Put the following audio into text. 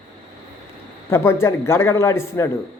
ప్రపంచాన్ని గడగడలాడిస్తున్నాడు.